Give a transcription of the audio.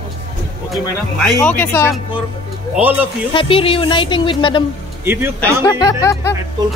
Okay, madam. My invitation for all of you. Happy reuniting with madam. If you come anytime at Kolkata.